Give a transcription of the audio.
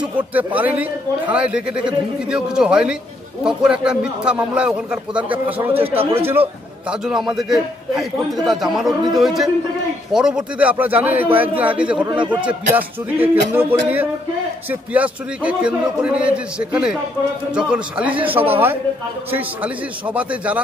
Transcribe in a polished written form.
করতে পারেনি, থানায় ডেকে ডেকে ধমকি দিয়েও কিছু হয়নি। তখন একটা মিথ্যা মামলায় ওখানকার প্রধানকে ফাঁসানোর চেষ্টা করেছিল, তার জন্য আমাদেরকে হাইকোর্ট থেকে তার জামানত নিতে হয়েছে। পরবর্তীতে আপনারা জানেন এই কয়েকদিন আগে যে ঘটনা ঘটছে পিঁয়াজ চুরিকে কেন্দ্র করে নিয়ে, সে পিঁয়াজ চুরিকে কেন্দ্র করে নিয়ে যে সেখানে যখন সালিসি সভা হয়, সেই সালিসি সভাতে যারা